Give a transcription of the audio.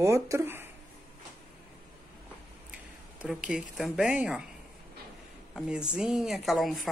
Outro. Troquei aqui também, ó. A mesinha, aquela almofada.